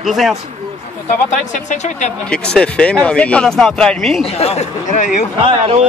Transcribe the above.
200. Eu tava atrás de 180, né? O que você fez, meu amiguinho? Você que tava atrás de mim? Não. Era eu. Ah, era o...